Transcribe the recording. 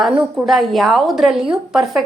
ನಾನು ಕೂಡ ಯಾವುದ್ರಲ್ಲಿಯೂ ಪರ್ಫೆಕ್ಟ್.